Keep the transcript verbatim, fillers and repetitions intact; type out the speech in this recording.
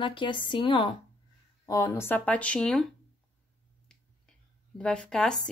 Aqui assim, ó, ó, no sapatinho. Ele vai ficar assim.